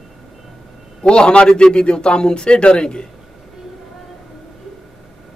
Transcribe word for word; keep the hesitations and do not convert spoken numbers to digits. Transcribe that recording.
वो हमारे देवी देवता, हम उनसे डरेंगे।